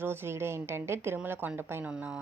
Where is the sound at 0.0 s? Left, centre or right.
Right; by 2.2 s centre.